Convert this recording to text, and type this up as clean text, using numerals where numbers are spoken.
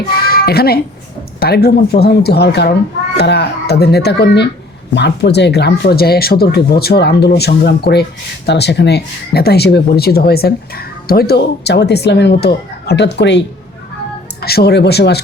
এখানে তারেক রহমান প্রধানমন্ত্রী হওয়ার কারণ তারা তাদের নেতাকর্মী মাঠ পর্যায়ে, গ্রাম পর্যায়ে 17টি বছর আন্দোলন সংগ্রাম করে তারা সেখানে নেতা হিসেবে পরিচিত হয়েছেন। তো হয়তো জামাত ইসলামের মতো হঠাৎ করেই শহরে বসবাস।